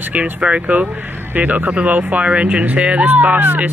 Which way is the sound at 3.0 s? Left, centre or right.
Right.